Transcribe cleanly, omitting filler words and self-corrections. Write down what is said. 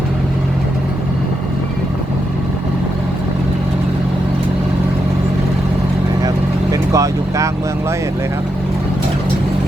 นะครับเป็นเกาะอยู่กลางเมืองร้อยเอ็ดเลยครับ